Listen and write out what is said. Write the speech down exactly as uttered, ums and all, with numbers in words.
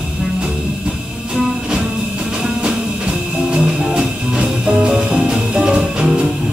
(no speech)